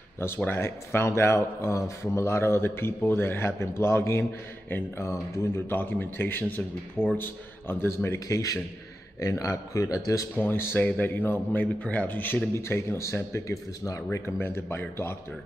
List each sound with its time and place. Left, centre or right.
0.5 s speech: left
4.6 s a man's voice: left
5.0 s speech: left
5.7 s a man's voice: left
10.3 s a man's voice: left
12.5 s speech: left
14.2 s speech: left